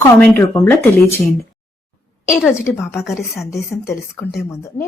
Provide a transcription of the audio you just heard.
Comment రూపంలో తెలియచేయండి. ఈ రోజుటి బాబాగారి సందేశం తెలుసుకుంటే ముందు నేను